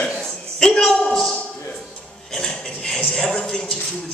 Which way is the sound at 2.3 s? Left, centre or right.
Centre.